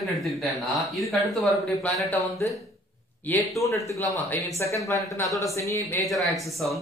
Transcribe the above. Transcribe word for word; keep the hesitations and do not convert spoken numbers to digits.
எடுத்துக்கிட்டேன்னா இதுக்கு அடுத்து வரக்கூடிய பிளானட்டை வந்து ஏ டூன்னு எடுத்துக்கலாமா? ஐ மீன் செகண்ட் பிளானட் அதோட semi major axis வந்து.